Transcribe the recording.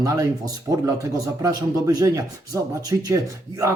Kanale Infosport, dlatego zapraszam do obejrzenia. Zobaczycie, jak